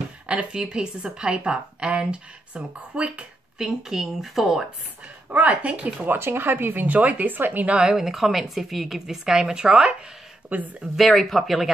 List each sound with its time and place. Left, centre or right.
0.3 s a woman's voice: centre
3.5 s a woman's voice: centre
5.3 s speech: right
6.0 s a woman's voice: right
7.6 s a woman's voice: centre
10.5 s a woman's voice: right
11.0 s speech: centre